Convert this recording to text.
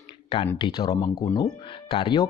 Kanthi cara mengkono, karya.